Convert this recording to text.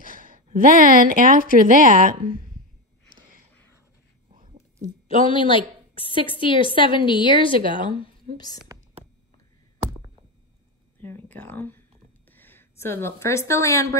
Then after that, only like 60 or 70 years ago, oops, there we go. So first the land